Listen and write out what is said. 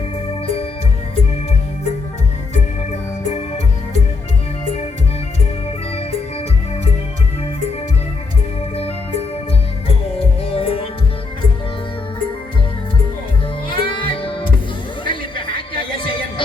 โอ้ โอ้ย ได้ลินไปหาแก ใจเย็นใจเย็น